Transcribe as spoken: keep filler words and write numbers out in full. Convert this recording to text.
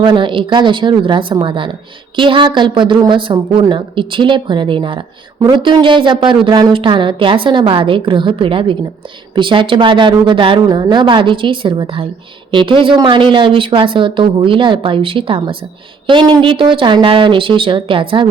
एकादश रुद्रा समाधान की हा कल्पद्रुम संपूर्ण इच्छिले फल देणारा. मृत्युंजय जप रुद्रानुष्ठान त्यास न बाधे ग्रहपीडा विघ्न. पिशाच बाधा रोग दारुण न बाधीची सर्वथाई. येथे जो मानिल अविश्वास तो होईल अल्पायुषी तामस. हे निंदितो चांडाळ निशेष त्याचा.